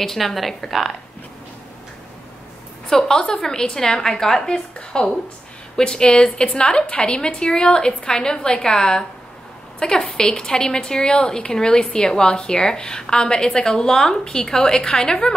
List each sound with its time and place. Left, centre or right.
0.0 s a woman's voice: centre
2.9 s a woman's voice: centre